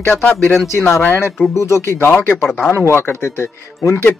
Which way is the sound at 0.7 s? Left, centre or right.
Left.